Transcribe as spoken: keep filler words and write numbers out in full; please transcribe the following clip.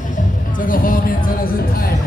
这个画面真的是太。